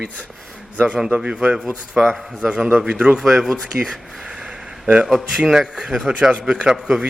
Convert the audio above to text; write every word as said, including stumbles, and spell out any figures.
Zarządowi Województwa, Zarządowi Dróg Wojewódzkich. Odcinek chociażby Krapkowice.